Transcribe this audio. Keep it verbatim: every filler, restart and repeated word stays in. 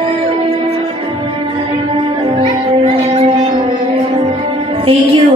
Thank you.